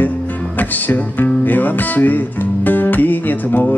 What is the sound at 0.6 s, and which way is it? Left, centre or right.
Music, left.